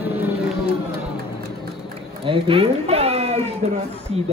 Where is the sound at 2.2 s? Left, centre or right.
Centre.